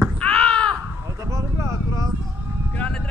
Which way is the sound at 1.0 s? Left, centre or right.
Right.